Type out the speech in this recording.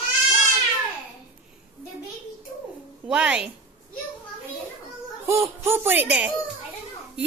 The baby too. Why? You, mommy. Who put it there? I don't know.